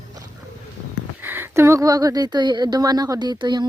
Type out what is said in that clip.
Tumakbo ako dito, dumaan ako dito yung